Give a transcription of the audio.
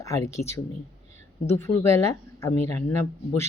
আর কিছু নেই। দুপুরবেলা আমি রান্না বসিয়ে।